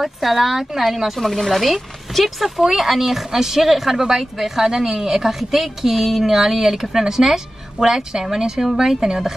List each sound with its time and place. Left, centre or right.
0.0 s speech: centre
4.6 s speech: centre